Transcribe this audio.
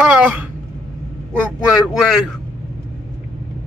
Wait, wait, wait.